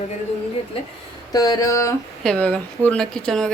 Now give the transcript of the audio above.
वगैरे धुवून घेतले. तर हे बघा, पूर्ण किचन वगैरे.